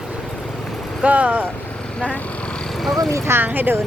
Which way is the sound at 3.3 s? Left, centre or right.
Right.